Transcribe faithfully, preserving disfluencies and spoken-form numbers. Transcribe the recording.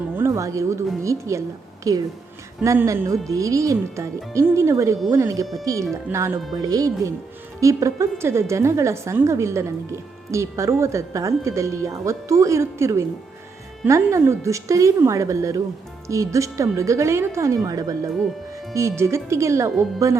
ಮೌನವಾಗಿರುವುದು ನೀತಿಯಲ್ಲ. ಕೇಳು, ನನ್ನನ್ನು ದೇವಿ ಎನ್ನುತ್ತಾರೆ. ಇಂದಿನವರೆಗೂ ನನಗೆ ಪತಿ ಇಲ್ಲ, ನಾನೊಬ್ಬಳೇ ಇದ್ದೇನೆ. ಈ ಪ್ರಪಂಚದ ಜನಗಳ ಸಂಘವಿಲ್ಲ ನನಗೆ. ಈ ಪರ್ವತ ಪ್ರಾಂತ್ಯದಲ್ಲಿ ಯಾವತ್ತೂ ಇರುತ್ತಿರುವೆನು. ನನ್ನನ್ನು ದುಷ್ಟರೇನು ಮಾಡಬಲ್ಲರು? ಈ ದುಷ್ಟ ಮೃಗಗಳೇನು ತಾನೇ ಮಾಡಬಲ್ಲವು? ಈ ಜಗತ್ತಿಗೆಲ್ಲ ಒಬ್ಬನ.